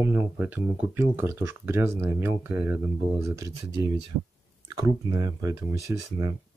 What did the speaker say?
Поэтому купил. Картошка грязная, мелкая, рядом была за 39 крупная, поэтому, естественно,